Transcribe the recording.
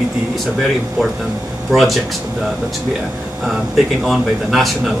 Is a very important project that should be taken on by the national.